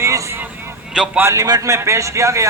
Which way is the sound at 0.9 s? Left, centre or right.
Centre.